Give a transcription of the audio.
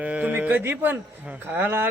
तुम्ही कधी पण खायला.